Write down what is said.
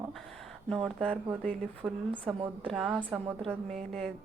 ನೋಡ್ತಾ ಇರ್ಬೋದು, ಇಲ್ಲಿ ಫುಲ್ ಸಮುದ್ರ, ಸಮುದ್ರದ ಮೇಲೆ.